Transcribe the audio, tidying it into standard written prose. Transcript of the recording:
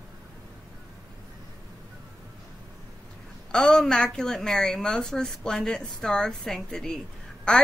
O Immaculate Mary, most resplendent star of sanctity, I